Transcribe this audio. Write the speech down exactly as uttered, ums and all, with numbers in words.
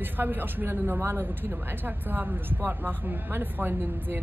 Ich freue mich auch schon wieder, eine normale Routine im Alltag zu haben, Sport machen, meine Freundinnen sehen.